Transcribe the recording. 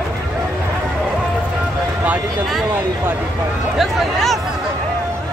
Party चल रही है हमारी, पार्टी।